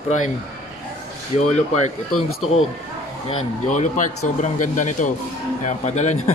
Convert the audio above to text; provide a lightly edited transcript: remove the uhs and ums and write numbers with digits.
Prime. Yolo Park. Ito yung gusto ko. Yan, Yolo Park. Sobrang ganda nito. Yan, padala niya.